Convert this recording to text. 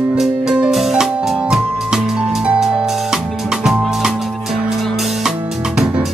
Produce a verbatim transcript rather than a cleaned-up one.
(no speech)